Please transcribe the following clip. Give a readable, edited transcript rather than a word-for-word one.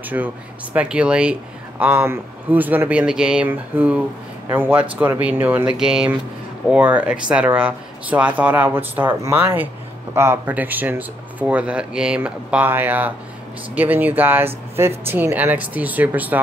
To speculate who's going to be in the game, who and what's going to be new in the game, or etc. So I thought I would start my predictions for the game by giving you guys 15 NXT superstars.